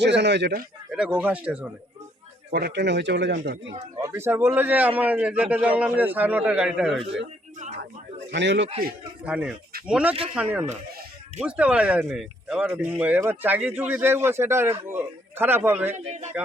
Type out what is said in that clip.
স্টেশনে হয়েছে এটা? এটা গোঘাট স্টেশনে। কটার ট্রেনে হয়েছে বলে জানতে পারছেন? অফিসার বললো যে আমার যেটা জানলাম যে 9:30টার গাড়িটা হয়েছে। স্থানীয় লোক কি? স্থানীয় মনে হচ্ছে, স্থানীয় না, বুঝতে পারা যায়নি। এবার চাগি চুগি দেখবো, সেটা খারাপ হবে।